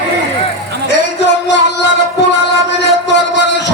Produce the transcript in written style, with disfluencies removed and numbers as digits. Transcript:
এই জন্য আল্লাহ রাব্বুল আলামিনের দরবারে।